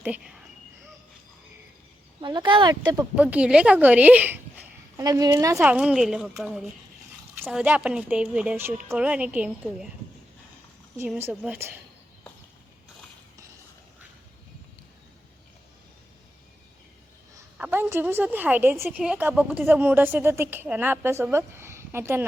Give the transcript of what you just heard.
ते मला काय वाटतं, पप्पा गेले का घरी? मला वीणा सांगून गेले पप्पा घरी. जाऊ दे, आपण इथे व्हिडिओ शूट करू आणि गेम खेळूया जिमीसोबत. आपण जिमीसोबत hide and C खेळूया का बघू, तिचा मूड असेल तर ते खेळ ना आपल्यासोबत, नाहीतर.